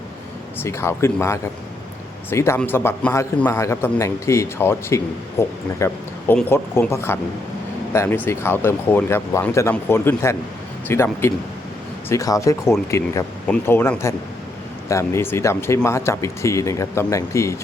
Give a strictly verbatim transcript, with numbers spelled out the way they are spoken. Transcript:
สีขาวขึ้นมาครับ สีดำสะบัดมาขึ้นมาครับตำแหน่งที่ชอชิงหกนะครับ องคตควงพระขัน แต่นี้สีขาวเติมโคนครับ หวังจะนำโคนขึ้นแท่น สีดำกิน สีขาวใช้โคนกินครับมนโทนั่งแท่น แต่นี้สีดำใช้ม้าจับอีกทีหนึงครับตำแหน่งที่